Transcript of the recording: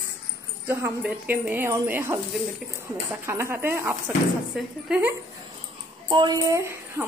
जो हम बैठ के, मैं और मेरे हस्बैंड बैठ के हमेशा खाना खाते हैं, आप सबके साथ शेयर करते हैं। और ये हम।